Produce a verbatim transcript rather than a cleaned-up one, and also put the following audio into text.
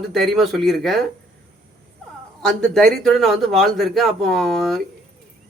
தைரியமாக சொல்லியிருக்கேன். அந்த தைரியத்தோடு நான் வந்து வாழ்ந்திருக்கேன். அப்போ.